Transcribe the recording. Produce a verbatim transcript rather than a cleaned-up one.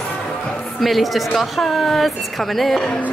Millie's just got hers, it's coming in.